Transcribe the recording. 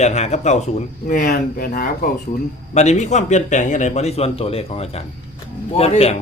85กับ90 แม่น85กับ90 บัดนี้มีความเปลี่ยนแปลงจังไดบ่ในส่วนตัวเลขของอาจารย์ บ่ได้ เปลี่ยนแปลง